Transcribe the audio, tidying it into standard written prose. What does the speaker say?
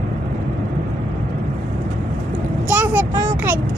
जैसे पंखा।